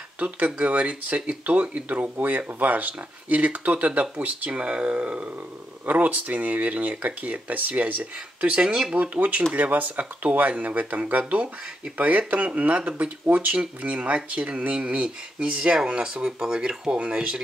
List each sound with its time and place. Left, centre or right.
0.2 s speech: right
8.5 s speech: right
8.9 s speech: right